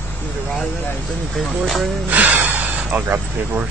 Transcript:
Need a ride? Any paperwork or anything? I'll grab the paperwork.